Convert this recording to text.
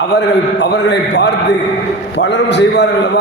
அவர்களை பார்த்து பலரும் செய்வார்கள் அல்லவா?